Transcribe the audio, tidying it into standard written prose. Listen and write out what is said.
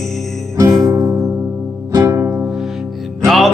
And all